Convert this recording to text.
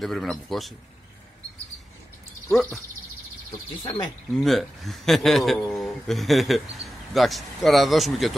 Δεν πρέπει να μπουκώσει. Το πτήσαμε. Ναι. Εντάξει, τώρα θα δώσουμε και το.